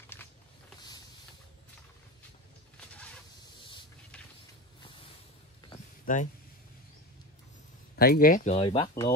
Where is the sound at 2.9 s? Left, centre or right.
Centre.